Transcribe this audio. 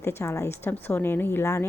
చాలా ఇష్టం. సో నేను ఇలానే.